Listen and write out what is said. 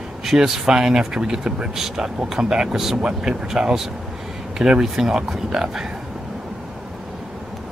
She is fine after we get the bridge stuck. We'll come back with some wet paper towels and get everything all cleaned up.